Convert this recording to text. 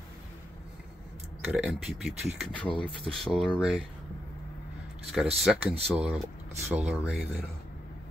Got an MPPT controller for the solar array. It's got a second solar array that'll